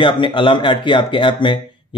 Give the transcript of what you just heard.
आपने alarm add किया आपके ऐप में।